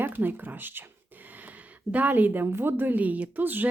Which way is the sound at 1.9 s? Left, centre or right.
Right.